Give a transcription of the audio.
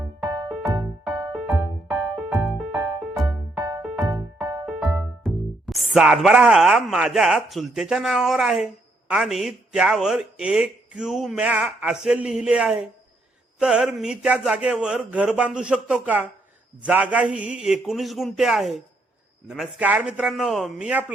सातबारा हा माझ्या चुलत्याच्या नावावर आहे आणि त्यावर एक क्यू म्या असे लिहिले आहे, तर मी त्या जागेवर घर बांधू शकतो का? जागा ही 19 गुंठे आहे. नमस्कार मित्रांनो, मी आपला.